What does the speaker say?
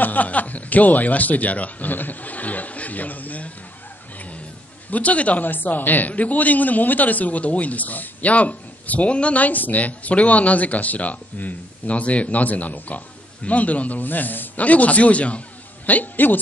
今日は言わしといてやるわ。うん、いいよいいよ。ぶっちゃけた話さ、レコーディングで揉めたりすること多いんですか？いや、そんなないですね。それはなぜかしら。なぜなのか。なんでなんだろうね。エゴ強いじゃん。はい。エゴ。